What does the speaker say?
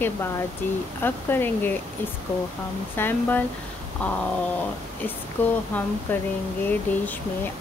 के बाद जी अब करेंगे इसको हम सैम्बल और इसको हम करेंगे डिश में।